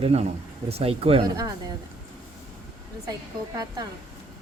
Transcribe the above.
ആണോ? ഒരു സൈക്കോയാണോ? അതെ അതെ, ഒരു സൈക്കോപാത്താണ്.